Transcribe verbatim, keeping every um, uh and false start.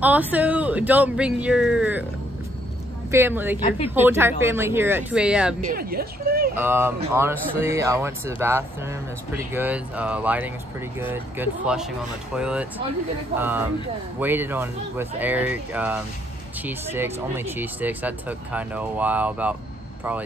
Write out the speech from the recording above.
Also, don't bring your family, like your whole entire family here at two A M Yesterday? Um, honestly, I went to the bathroom. It was pretty good. Uh, lighting was pretty good. Good flushing on the toilets. Um, waited on with Eric. Um, cheese sticks, only cheese sticks. That took kind of a while, about probably.